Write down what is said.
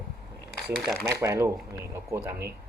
ซื้อจาก Max Value นี่โลโก้ตามนี้